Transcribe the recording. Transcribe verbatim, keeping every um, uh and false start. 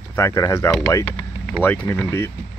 The fact that it has that light, the light can even be